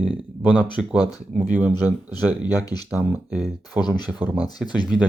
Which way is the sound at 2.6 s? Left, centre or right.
Left.